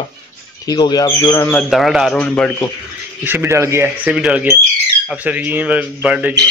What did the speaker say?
ठीक हो गया। अब जो है मैं दाना डाल रहा हूँ बर्ड को, इसे भी डल गया, इसे भी डल गया। अब सिर्फ ये बर्ड जो।